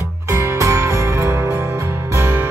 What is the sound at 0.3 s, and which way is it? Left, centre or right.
Music, right.